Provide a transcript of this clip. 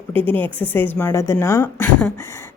ಬಿಟ್ಟಿದ್ದೀನಿ ಎಕ್ಸಸೈಸ್ ಮಾಡೋದನ್ನು.